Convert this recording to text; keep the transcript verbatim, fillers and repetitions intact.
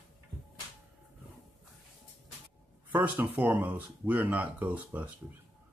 First and foremost, we are not Ghostbusters.